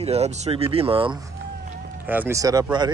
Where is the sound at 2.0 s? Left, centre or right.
Centre.